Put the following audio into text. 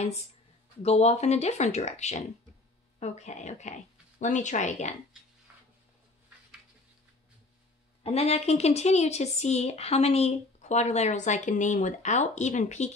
Go off in a different direction. Okay. Let me try again. And then I can continue to see how many quadrilaterals I can name without even peeking.